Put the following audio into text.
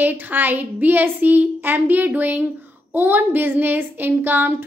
Height, BSc, MBA, doing own business, income.